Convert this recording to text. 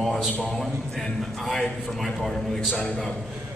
Has fallen, and I, for my part, am really excited about